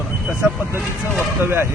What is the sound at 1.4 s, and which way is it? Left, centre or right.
Speech, right.